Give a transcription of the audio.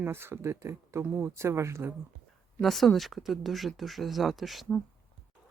Сходити, тому це важливо. На сонечко тут дуже-дуже затишно.